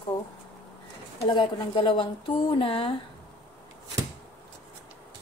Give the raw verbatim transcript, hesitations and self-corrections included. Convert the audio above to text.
Ko. Lalagay ko ng dalawang tuna.